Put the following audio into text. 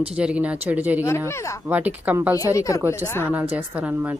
మంచి జరిగినా చెడు జరిగినా వాటికి కంపల్సరీ ఇక్కడికి వచ్చి స్నానాలు చేస్తారనమాట.